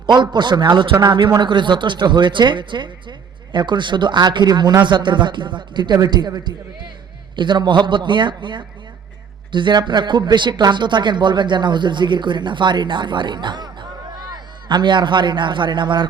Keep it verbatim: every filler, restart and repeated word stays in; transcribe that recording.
অল্প সময় আলোচনা আমি মনে করি যথেষ্ট হয়েছে, এখন শুধু আখিরি মুনাজাতের বাকি, ঠিক না ঠিক? এই জন্য মহব্বত নিয়ে যদি আপনারা খুব বেশি ক্লান্ত থাকেন বলবেন যে না হুজুর জিকির করে না, পারি না, পারি না, আমি আর পারি না, আর পারি না, আমার আর।